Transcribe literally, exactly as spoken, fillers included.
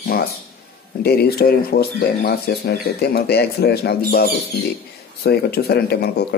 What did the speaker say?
mass. అంటే restoring force by mass చేసినట్లయితే మనకు acceleration of the Bob వస్తుంది. సో ఇక్కడ చూసారంటే మనకు.